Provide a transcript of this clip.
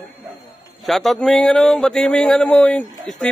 Shoutout mo yung ano, bati mo yung ano mo, yung Steve.